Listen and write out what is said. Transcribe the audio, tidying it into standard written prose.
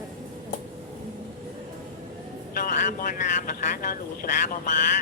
นออามอนามเหรอคะนอหนูสระอามอม้า